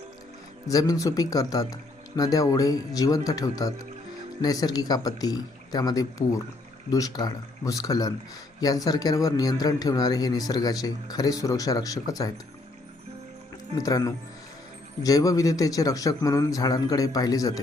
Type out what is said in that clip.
जमीन सुपीक करतात, नद्या ओढे जिवंत ठेवतात. नैसर्गिक आपत्ती, त्यामध्ये पूर, दुष्काळ, भूस्खलन यांसारख्यांवर नियंत्रण ठेवणारे हे निसर्गाचे खरे सुरक्षा रक्षकच आहेत. मित्रांनो, जैवविविधतेचे रक्षक म्हणून झाडांकडे पाहिले जाते.